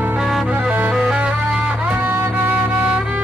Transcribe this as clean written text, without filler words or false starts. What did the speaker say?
(no speech)